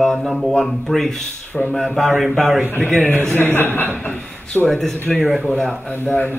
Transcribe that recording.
Our number one briefs from Barry and Barry, beginning of the season, sort of disciplinary record out, and.